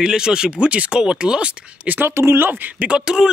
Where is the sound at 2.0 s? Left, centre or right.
Right.